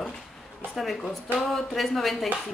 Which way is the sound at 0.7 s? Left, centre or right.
Centre.